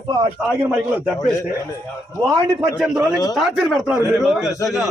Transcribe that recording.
తాగిన మైకులో దెబ్బేస్తే వాడిని 18 రోజుల నుంచి టార్చర్ పెడుతున్నారు మీరు.